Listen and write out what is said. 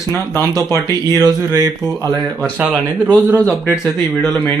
దాంతోపాటు ఈ రోజు రేపు అలా వర్షాలు అనేది రోజు రోజు అప్డేట్స్ అయితే ఈ వీడియోలో మెయిన్.